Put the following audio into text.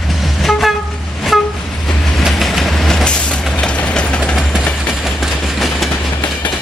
(no speech)